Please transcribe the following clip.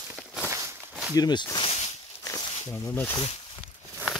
Girmesin. Kenarlarını açalım.